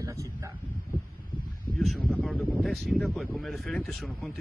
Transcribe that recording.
Della città. Io sono d'accordo con te, Sindaco, e come referente sono contento.